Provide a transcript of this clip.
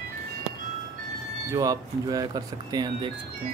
जो आप इंजॉय कर सकते हैं, देख सकते हैं।